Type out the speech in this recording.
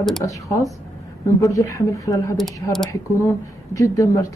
الأشخاص من برج الحمل خلال هذا الشهر راح يكونون جدا.